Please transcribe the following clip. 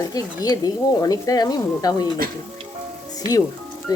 কালকে গিয়ে দেখবো অনেকটাই আমি মোটা হয়ে গেছি, শিওর। তো।